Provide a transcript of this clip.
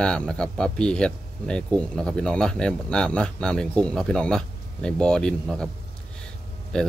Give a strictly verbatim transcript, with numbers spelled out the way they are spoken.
น้ำนะครับปรับ pH ในกุ้งนะครับพี่น้องเนาะในน้ำเนาะน้ำเลี้ยงกุ้งเนาะพี่น้องเนาะในบ่อดินเนาะครับ แต่